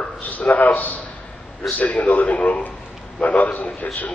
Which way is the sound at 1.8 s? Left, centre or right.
Left.